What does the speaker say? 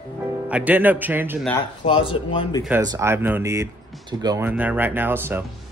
I didn't end up changing that closet one because I have no need to go in there right now, so.